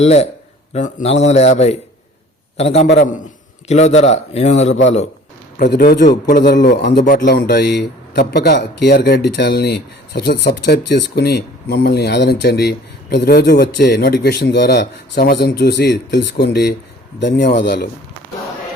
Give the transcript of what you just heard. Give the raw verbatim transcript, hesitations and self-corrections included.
మల్లె నాలుగు వందల యాభై, కనకాంబరం కిలో ధర ఎనిమిది వందల రూపాయలు. ప్రతిరోజు పూల ధరలు అందుబాటులో ఉంటాయి. తప్పక కేఆర్ రెడ్డి ఛానల్ని సబ్స్క్రైబ్ చేసుకుని మమ్మల్ని ఆదరించండి. ప్రతిరోజు వచ్చే నోటిఫికేషన్ ద్వారా సమాచారం చూసి తెలుసుకోండి. ధన్యవాదాలు.